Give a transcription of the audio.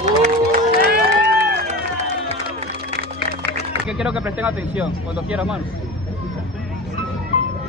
Que quiero que presten atención cuando quieran, mano.